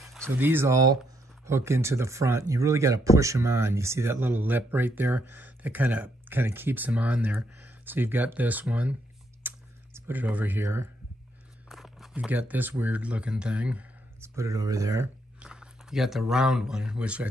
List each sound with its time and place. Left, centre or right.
0.0 s speech: centre
9.4 s clicking: centre
9.9 s speech: centre